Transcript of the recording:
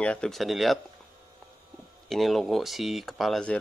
Ya, tuh bisa dilihat. Ini logo si kepala.